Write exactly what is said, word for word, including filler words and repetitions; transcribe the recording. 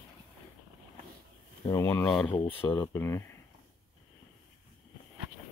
Got a one rod hole set up in there.